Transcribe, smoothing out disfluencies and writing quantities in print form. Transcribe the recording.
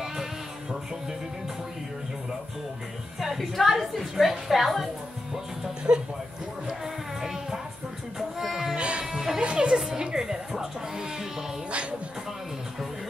Herschel did it in 3 years and without bowl games. Who taught us his great balance. Rushing touchdowns by a quarterback. And he passed for 2 touchdowns. I think he just figured it out. First time this year, but 11th time in his career.